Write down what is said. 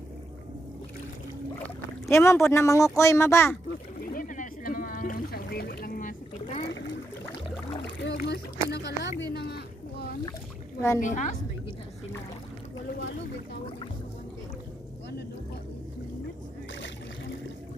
Di man pud na mangukoy ma ba? Dili man na sila mga sa dili lang masakitan. Pero mas pinakalabi na nga kuan. Gani. Has ba gid na sila. Walo-walo bitaw ang kuan kay kuan na do ka 8 minutes or 8 seconds.